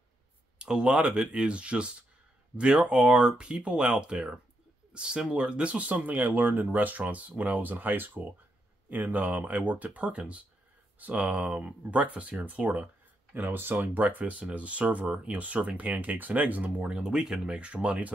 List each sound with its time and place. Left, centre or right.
0.6 s a sound: right
0.8 s speech: right
5.9 s speech: right
7.6 s speech: right
8.8 s speech: right
9.9 s speech: right
13.3 s speech: right
14.0 s speech: right
16.9 s speech: right